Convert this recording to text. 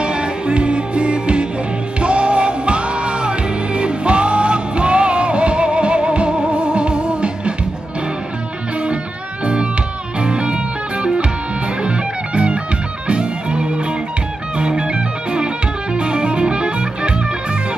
পৃথিবীতে তোমারই মতো।